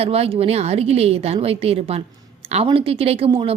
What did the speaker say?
இவனை அருகிலேயே தான் வைத்து இருப்பான். அவனுக்கு கிடைக்கும் உணவு.